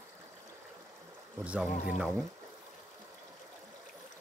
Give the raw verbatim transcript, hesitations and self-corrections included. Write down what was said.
Một dòng thì nóng.